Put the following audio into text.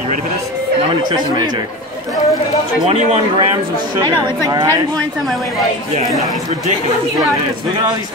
You ready for this? I'm a nutrition major. 21 grams of sugar. I know, it's like 10 points on my weight loss. Yeah, no, it's ridiculous. Is what it is. Look at all these.